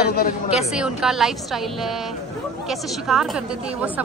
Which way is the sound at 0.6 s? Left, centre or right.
Centre.